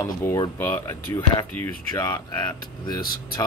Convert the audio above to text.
On the board, but I do have to use Jot at this time.